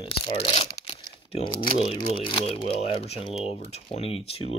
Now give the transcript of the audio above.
His heart out. Doing really, really, really well, averaging a little over 22